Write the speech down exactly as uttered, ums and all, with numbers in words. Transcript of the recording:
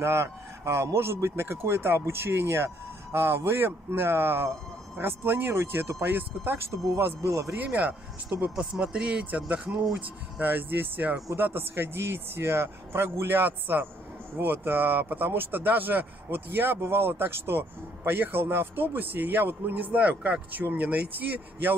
Может быть, на какое-то обучение. Вы распланируйте эту поездку так, чтобы у вас было время, чтобы посмотреть, отдохнуть, здесь куда-то сходить, прогуляться. Вот, потому что даже вот я бывало так, что поехал на автобусе, и я вот, ну, не знаю, как, чего мне найти. Я